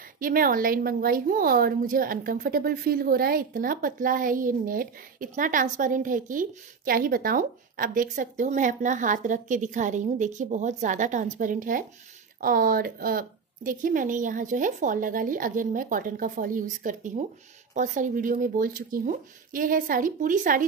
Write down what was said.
ये मैं ऑनलाइन मंगवाई हूँ और मुझे अनकंफर्टेबल फील हो रहा है। इतना पतला है ये नेट, इतना ट्रांसपेरेंट है कि क्या ही बताऊँ। आप देख सकते हो, मैं अपना हाथ रख के दिखा रही हूँ, देखिए बहुत ज़्यादा ट्रांसपेरेंट है। और देखिए मैंने यहाँ जो है फॉल लगा ली। अगेन मैं कॉटन का फॉल यूज़ करती हूँ, बहुत सारी वीडियो में बोल चुकी हूँ। ये है साड़ी, पूरी साड़ी।